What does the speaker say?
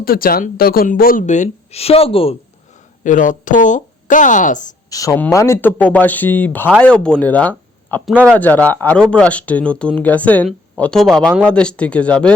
চান তখন বলবেন সগল, এর অর্থ কাজ। সম্মানিত প্রবাসী ভাই ও বোনেরা, আপনারা যারা আরব রাষ্ট্রে নতুন গেছেন অথবা বাংলাদেশ থেকে যাবেন।